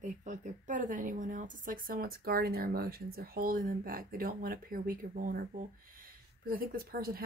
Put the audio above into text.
They feel like they're better than anyone else. It's like someone's guarding their emotions. They're holding them back. They don't want to appear weak or vulnerable. Because I think this person